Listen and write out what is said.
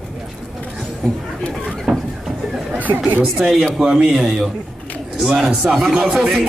Ndio style ya kuhamia hiyo. Bwana safi. Makofi.